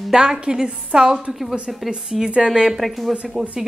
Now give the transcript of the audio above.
Dar aquele salto que você precisa, né, para que você consiga.